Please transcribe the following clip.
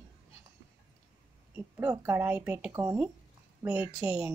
ఇప్పుడు ఒక కడాయి పెట్టుకొని వేడి చేయండి.